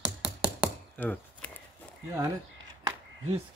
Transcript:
Evet. Yani risk.